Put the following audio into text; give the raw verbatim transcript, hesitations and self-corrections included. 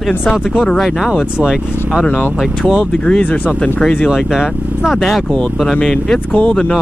In South Dakota right now, it's like, I don't know, like twelve degrees or something crazy like that. It's not that cold, but I mean, it's cold enough.